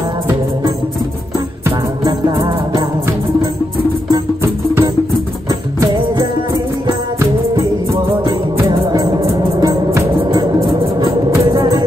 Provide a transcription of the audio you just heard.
만났다가 내 자리가 그리워지면 그 자리.